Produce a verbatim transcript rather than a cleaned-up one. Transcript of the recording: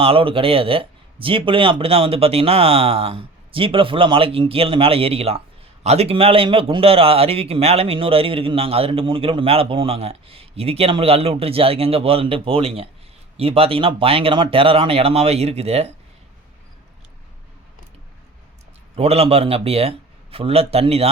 Allowed கிடையாது. ஜீப்புலேயும் அப்படி தான் வந்து பார்த்திங்கன்னா ஜீப்பில் ஃபுல்லாக மலைக்கு இங்கே கீழேருந்து மேலே ஏறிக்கலாம். அதுக்கு மேலேயுமே குண்டாறு அருவிக்கு மேலேயுமே இன்னொரு அருவி இருக்குன்னாங்க. அது ரெண்டு மூணு கிலோமீட்டர் மேலே போகணுன்னாங்க. இதுக்கே நம்மளுக்கு அள்ளு விட்டுருச்சு, அதுக்கு எங்கே போகிறதுன்ட்டு போகலிங்க. இது பார்த்திங்கன்னா பயங்கரமாக டெரரான இடமாவே இருக்குது. ரோடெல்லாம் பாருங்கள், அப்படியே ஃபுல்லாக தண்ணி தான்.